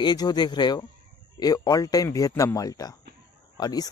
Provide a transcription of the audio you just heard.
ये जो देख रहे हो ये ऑल टाइम वियतनाम माल्टा और इस।